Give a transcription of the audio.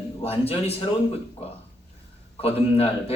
완전히 새로운 것과 거듭날.